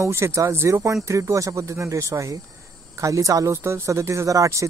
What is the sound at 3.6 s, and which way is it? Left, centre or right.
Speech, right.